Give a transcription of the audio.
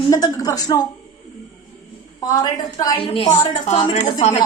ഇന്നത്തെ പ്രശ്നോ? പാറയുടെ സ്റ്റൈൽ, പാറയുടെ സമയത്ത്.